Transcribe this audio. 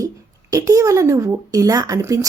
ఇటీవల నువ్వు ఇలా అనిపించ.